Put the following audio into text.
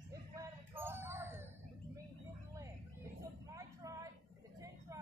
This land was called Argo, which means hidden land. It took my tribe, the 10 tribes.